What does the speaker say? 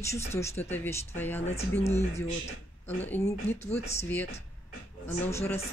Чувствуешь, что эта вещь твоя, она тебе не идет, она не твой цвет, она уже.